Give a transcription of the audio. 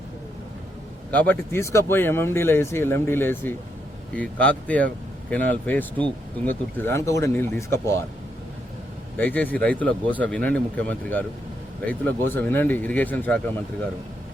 కాబట్టి తీసుకుపోయి ఎంఎండీలో వేసి ఎల్ఎండీలో వేసి ఈ కాకతీయ కెనాల్ ఫేజ్ 2 తుంగతుర్తి దానికి కూడా నీళ్ళు తీసుకుపోవాలి. దయచేసి రైతుల గోస వినండి ముఖ్యమంత్రి గారు, రైతుల గోస వినండి ఇరిగేషన్ శాఖ మంత్రి గారు.